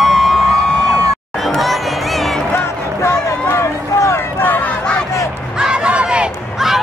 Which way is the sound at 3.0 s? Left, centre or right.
Left.